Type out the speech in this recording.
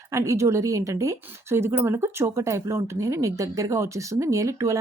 And ఈ jewellery ఏంటంటే, so ఇది కూడా మనకు చోకర్ టైప్లో ఉంటుంది అండి. నెక్ దగ్గరగా వచ్చేస్తుంది. నియర్లీ 12.